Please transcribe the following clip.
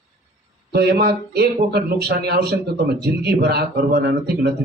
તો એમાં એક વખત નુકસાની આવશે ને તો તમે જિંદગીભર આ કરવાના નથી કે નથી.